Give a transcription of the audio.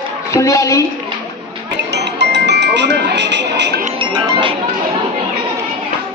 Suliali.